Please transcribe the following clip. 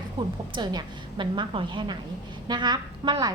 ที่คุณพบเจอเนี่ยมันมากน้อยแค่ไหนนะคะมันหลาย